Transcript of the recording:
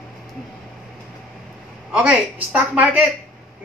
Okay, stock market.